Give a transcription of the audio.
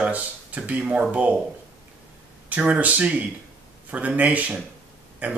Us to be more bold, to intercede for the nation and